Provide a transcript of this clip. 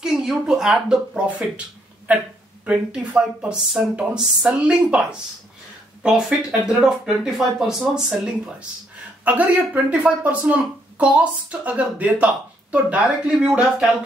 You to add the profit at 25% on selling price. Profit at the rate of 25% on selling price. अगर ये 25% on cost अगर देता तो directly we would have calculated.